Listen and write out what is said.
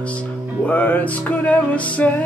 Words could ever say.